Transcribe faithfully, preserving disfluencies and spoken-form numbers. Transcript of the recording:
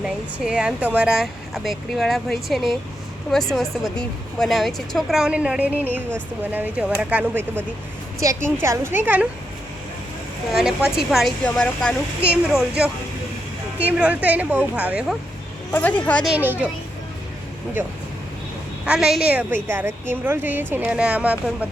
બનાવી છે. આમ તો અમારા આ બેકરીવાળા ભાઈ છે ને, મસ્ત મસ્ત બધી બનાવે છે, છોકરાઓને નડે નહીં ને એવી વસ્તુ બનાવે છે. અમારા કાનુભાઈ તો બધી ચેકિંગ ચાલુ છે, નહીં કાનુ? અને પછી ભાળી ગયો અમારો કાનુ કેમ રોલ. જો, કેમ રોલ તો એને બહુ ભાવે હો, પણ પછી હદે નહીં. જો જો, હા, લઈ લે ભાઈ, તારે કેમ રોલ જોઈએ છે ને. અને આમાં પણ.